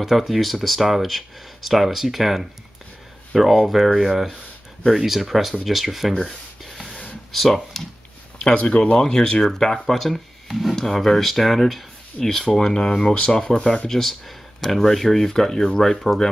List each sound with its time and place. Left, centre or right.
0.0 s speech: centre
7.3 s speech: centre
8.5 s speech: left
13.8 s speech: centre